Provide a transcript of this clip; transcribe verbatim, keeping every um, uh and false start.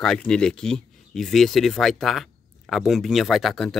Kart nele aqui e ver se ele vai tá, a bombinha vai tá cantando.